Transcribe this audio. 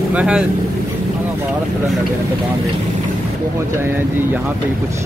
महल बाहर लगे हैं तो पहुँच आए हैं जी। यहाँ पे कुछ।